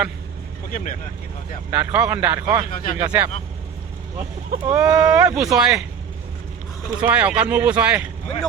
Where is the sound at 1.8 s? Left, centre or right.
Centre.